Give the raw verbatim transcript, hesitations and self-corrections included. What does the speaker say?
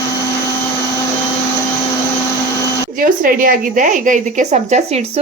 Juice ready ಆಗಿದೆ. ಈಗ ಇದಕ್ಕೆ ಸಬ್ಜಾ ಸೀಡ್ಸು.